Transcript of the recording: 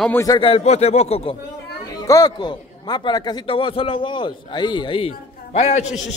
No muy cerca del poste vos, Coco. Coco, más para casito vos, solo vos. Ahí, ahí. Vaya,